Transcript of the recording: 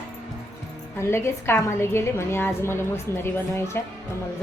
आणि लगेच कामाला गेले. म्हणे आज मला मसनरी बनवायच्या, तर मला.